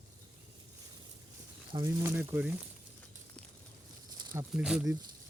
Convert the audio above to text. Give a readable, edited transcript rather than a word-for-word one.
আমি মনে করি আপনি যদি